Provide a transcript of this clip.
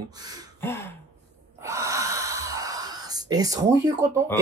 え、そういうこと？